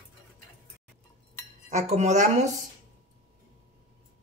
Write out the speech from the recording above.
Acomodamos.